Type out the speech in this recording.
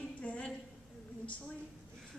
Did eventually.